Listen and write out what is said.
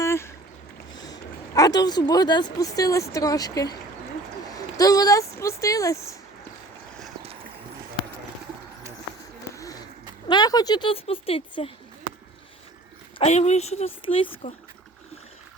А то вода спустилась трошки. То вода спустилась. А я хочу тут спуститися. А я боюсь, що тут слизько.